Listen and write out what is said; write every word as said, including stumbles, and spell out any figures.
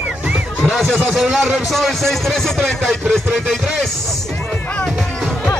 Gracias a Celular Repsol, seis trece, treinta y tres treinta y tres.